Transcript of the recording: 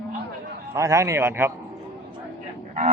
มาทางนี้ก่อนครับ